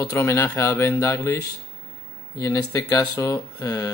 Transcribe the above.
Otro homenaje a Ben Daglish, y en este caso.